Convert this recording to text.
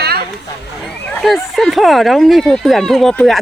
แต่สมพ่อเนาะ มีผู้เปื้อนผู้บ่เปื้อน